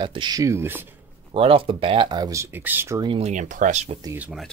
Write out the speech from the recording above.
At the shoes, right off the bat, I was extremely impressed with these when I